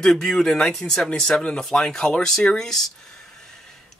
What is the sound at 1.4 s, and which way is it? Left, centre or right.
Speech, centre.